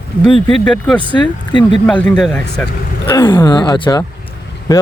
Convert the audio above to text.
2 fit bed করছি, 3 fit mulching দিয়ে রাখছি আর কি। আচ্ছা।